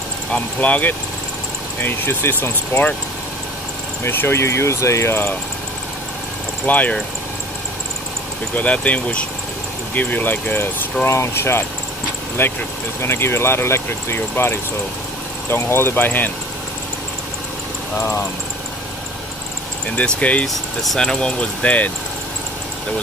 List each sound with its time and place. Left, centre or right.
0.3 s speech: left
4.0 s speech: left
6.6 s speech: left
8.5 s speech: centre
11.1 s speech: left
20.0 s speech: centre
20.4 s speech: centre